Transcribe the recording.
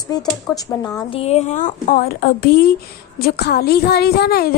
भी इधर कुछ बना दिए हैं और अभी जो खाली खाली था ना इधर।